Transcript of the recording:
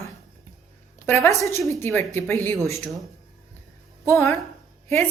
प्रवासाची भीती वाटते पहिली गोष्ट. पण हे.